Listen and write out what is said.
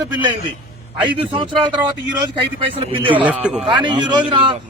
Bill అయింది. 5 సంవత్సరాల తర్వాత ఈ రోజుకి 5 పైసలు బిల్లు ఇవ్వాలి. కానీ ఈ రోజున